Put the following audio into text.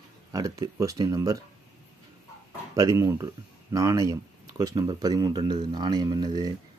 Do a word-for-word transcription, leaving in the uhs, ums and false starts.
அடுத்து question number பதிமூன்று, நாணயம். கொஸ்டின் நம்பர் பதிமூன்று என்னது? நாணயம் என்னது?